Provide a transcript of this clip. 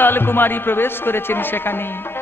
কুমারী প্রবেশ করেছেন সেখানে।